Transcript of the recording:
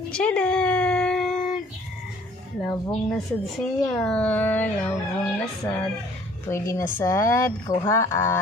Tchadan! Labong na sad siya. Labong na sad. Pwede na sad kuhaa.